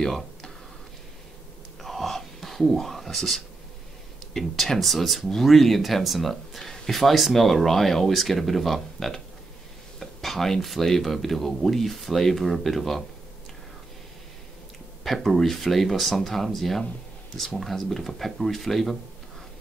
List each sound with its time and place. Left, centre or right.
0.0 s speech: centre
1.8 s a sound: centre
4.3 s speech: centre
15.0 s speech: centre